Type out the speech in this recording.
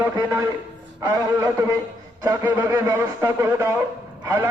চাকরি নাই, আর আল্লাহ তুমি চাকরি বাকরির ব্যবস্থা করে দাও। হালাল।